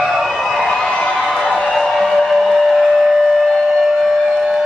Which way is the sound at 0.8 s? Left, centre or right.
Centre.